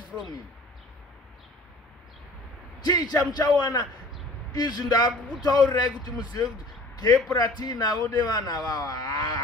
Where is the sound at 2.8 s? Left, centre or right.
Left.